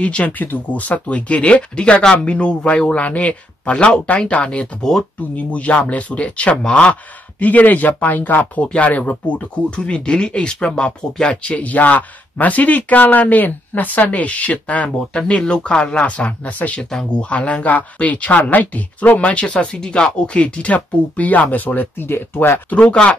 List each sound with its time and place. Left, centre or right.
0.0 s speech: left
8.6 s speech: left
20.3 s speech: left
22.0 s speech: left
22.7 s speech: left